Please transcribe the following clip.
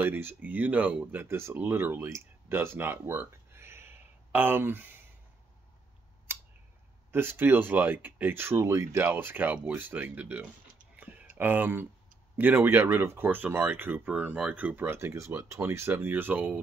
Ladies, you know that this literally does not work. This feels like a truly Dallas Cowboys thing to do. You know, we got rid of course, Amari Cooper. And Amari Cooper, I think, is, what, 27 years old.